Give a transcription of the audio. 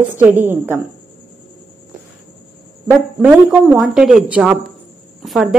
Steady income. But Marykom wanted a job. For